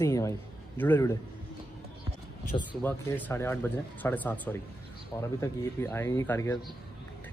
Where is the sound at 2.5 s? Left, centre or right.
Centre.